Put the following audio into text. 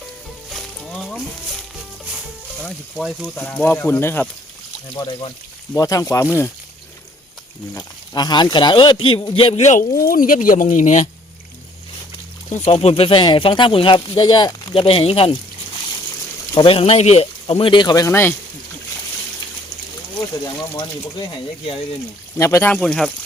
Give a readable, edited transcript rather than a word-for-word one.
หอม กำลังสิปล่อยสู่ตลาด บ่อพุ่นนะครับ ให้บ่อใดก่อน บ่อทางขวามือ นี่ล่ะอาหารขนาด เอ้ย พี่เหยียบอีกแล้ว อู้ นี่เหยียบหม่องนี้แม่ ทั้งสองพุ่นไปให้ฟังทางพุ่นครับ อย่าไปให้ยิงคัน เข้าไปข้างในพี่ เอามือเดเข้าไปข้างใน โอ้ แสดงว่าหมอนี่บ่เคยให้จักเทื่อเลยเด้นี่ อย่าไปทางพุ่นครับ